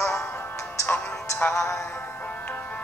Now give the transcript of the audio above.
Tongue tied.